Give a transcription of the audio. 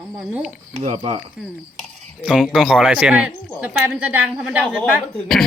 ของหมอนุ เรือปะ ต้องขอลายเซ็น ต่อไปมันจะดังพอมันดังเสร็จปั๊บ มันถึง